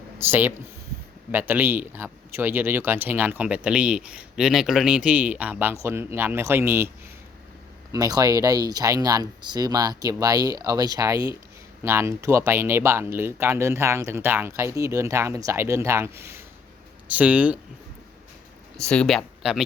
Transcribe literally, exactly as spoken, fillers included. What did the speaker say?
save แบตเตอรี่นะครับ ช่วยยืดอายุการใช้งานของแบตเตอรี่ หรือในกรณีที่บางคนงานไม่ค่อยมี ไม่ค่อยได้ใช้งานซื้อมาเก็บไว้เอาไว้ใช้งานทั่วไปในบ้าน หรือการเดินทางต่างๆ ใครที่เดินทางเป็นสายเดินทาง ซื้อ ซื้อแบตไม่